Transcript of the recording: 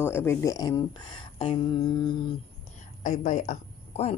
Every day I buy a kuan.